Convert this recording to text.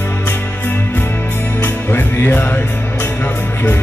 Men jeg naar.